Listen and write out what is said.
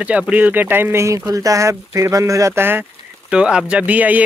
अप्रैल के टाइम में ही खुलता है, फिर बंद हो जाता है। तो आप जब भी आइए।